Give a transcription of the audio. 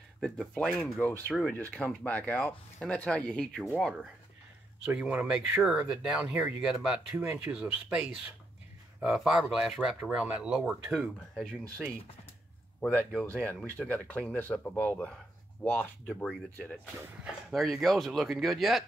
That the flame goes through and just comes back out, and that's how you heat your water. So you want to make sure that down here you got about 2 inches of space, fiberglass wrapped around that lower tube, as you can see where that goes in. We still got to clean this up of all the wasp debris that's in it. So there you go. Is it looking good yet?